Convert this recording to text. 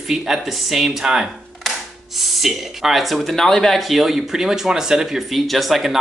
Feet at the same time. Sick. All right, so with the nollie back heel, you pretty much want to set up your feet just like a